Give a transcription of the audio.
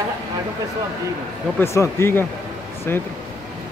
A João Pessoa Antiga. João Pessoa Antiga, centro.